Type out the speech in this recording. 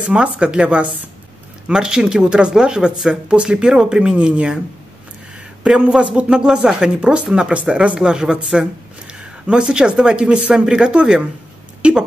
Маска для вас. Морщинки будут разглаживаться после первого применения. Прямо у вас будут на глазах они просто-напросто разглаживаться. Ну а сейчас давайте вместе с вами приготовим и попробуем.